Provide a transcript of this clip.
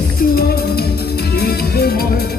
Славну із.